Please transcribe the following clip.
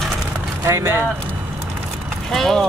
Amen. Hey.